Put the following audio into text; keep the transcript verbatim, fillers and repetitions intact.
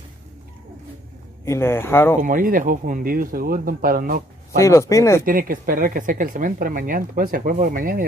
Y le dejaron. Como ahí dejó fundido seguro, para no. Para no, Sí, los pines. Tiene que esperar que seque el cemento para mañana, pues se fue por mañana.